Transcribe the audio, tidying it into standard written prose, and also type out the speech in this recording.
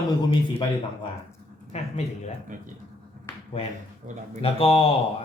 มือคุณมีสี่ใบหรือต่ำกว่าฮะไม่ถึงอยู่แล้ว โอเค แวน โอ้ดับ แล้วก็